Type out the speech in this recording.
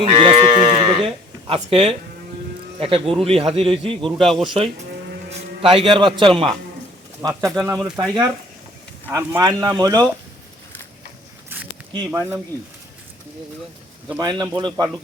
দিনাজপুর থেকে আজকে একটা গরু নিয়ে হাজির হয়েছি। গরুটা অবশ্যই টাইগার বাচ্চার মা। বাচ্চাটার নাম হলো টাইগার, আর মায়ের নাম হলো কি? মায়ের নাম কি? মায়ের নাম বলে পান্ডু।